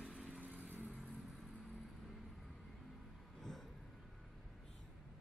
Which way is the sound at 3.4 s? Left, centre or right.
Centre.